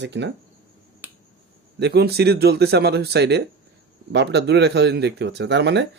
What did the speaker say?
কিনা। দেখুন সিরিজ জ্বলতেছে আমার সাইডে, বাল্বটা দূরে রাখা দেখতে পাচ্ছেন, তার মানে।